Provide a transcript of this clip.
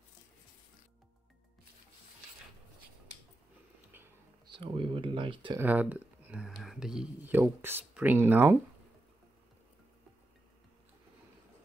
So we would like to add the yoke spring now.